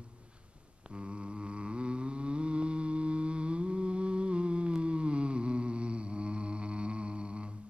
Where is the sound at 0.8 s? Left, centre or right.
Right.